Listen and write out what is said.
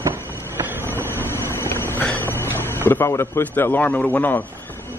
What if I would have pushed the alarm, it would have went off?